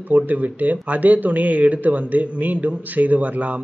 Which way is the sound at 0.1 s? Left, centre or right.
Right.